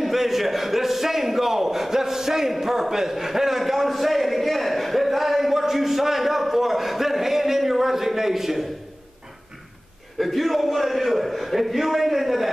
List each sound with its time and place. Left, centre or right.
0.0 s a man's voice: centre
2.5 s a sound: centre
10.1 s a man's voice: centre